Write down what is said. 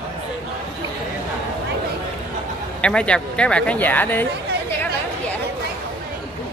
Em hãy chào các bạn khán giả đi. Chào các bạn khán giả.